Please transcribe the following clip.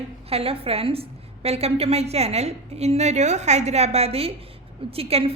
Hello friends, welcome to my channel. ഇന്നൊരു Hyderabadi chicken.